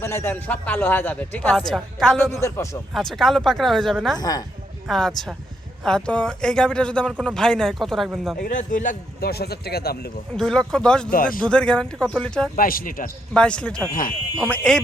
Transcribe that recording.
না, দেন সব কালো হয়ে যাবে, ঠিক আছে? আচ্ছা, কালো দুধের পশম। আচ্ছা, কালো পাকড়া হয়ে যাবে না? হ্যাঁ। আচ্ছা, তো এই গাভিটা যদি আমার কোনো ভাই নাই, কত রাখবেন দাম? এগুলো 2,10,000 টাকা দাম নেবো। 2 লক্ষ 10। দুধের গ্যারান্টি কত litre? 22 litre. 22 litre. হ্যাঁ। মামা, এই।